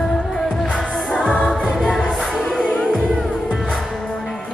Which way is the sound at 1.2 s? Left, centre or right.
Left.